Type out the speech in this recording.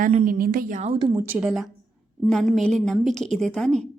ನಾನು ನಿನ್ನಿಂದ ಯಾವುದು ಮುಚ್ಚಿಡಲ್ಲ. ನನ್ನ ಮೇಲೆ ನಂಬಿಕೆ ಇದೆ ತಾನೆ?